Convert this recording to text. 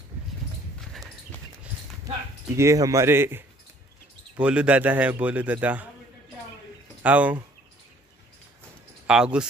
ये हमारे भोलू दादा हैं, भोलू दादा आओ। आगुस।